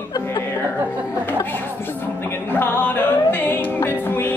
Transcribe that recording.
There. Because there's something and not a thing between.